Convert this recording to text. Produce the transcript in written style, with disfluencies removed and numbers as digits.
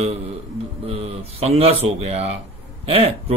fungus हो गया है,